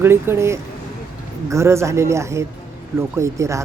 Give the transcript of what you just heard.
सगळीकडे घर झालेले आहेत. लोक इथे राहत.